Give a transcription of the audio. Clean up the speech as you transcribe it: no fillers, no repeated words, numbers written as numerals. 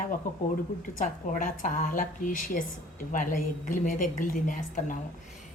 ఒక కోడిగుడ్డు కూడా చాలా ప్రీషియస్. ఇవాళ ఎగ్గుల మీద ఎగ్గులు తినేస్తున్నాము.